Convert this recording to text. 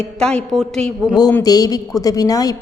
தாய் போற்றி. ஓம் தேவி குதவினாய்.